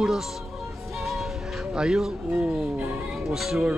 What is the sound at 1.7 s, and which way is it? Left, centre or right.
Speech, centre.